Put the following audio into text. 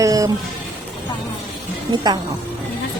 ติม มีตังค์เหรอ มี50